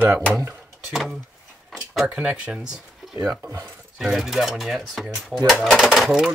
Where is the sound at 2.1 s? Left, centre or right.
Centre.